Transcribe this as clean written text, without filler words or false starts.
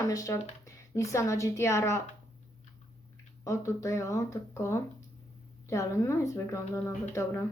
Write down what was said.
Jeszcze Nissana GTR-a. O tutaj, o, tako. Ty, ale nice wygląda nawet, dobra.